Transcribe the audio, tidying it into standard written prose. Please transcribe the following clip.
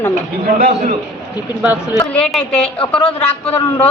Tiffin బాక్సులు late అయితే ఒకరోజు రాకపోతే 2 రోజులు.